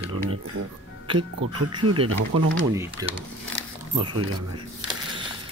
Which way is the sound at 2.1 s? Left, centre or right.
Right.